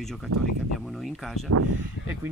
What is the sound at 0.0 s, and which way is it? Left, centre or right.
Speech, centre.